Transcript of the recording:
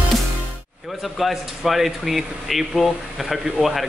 Hey, what's up guys? It's Friday, 28th of April. I hope you all had a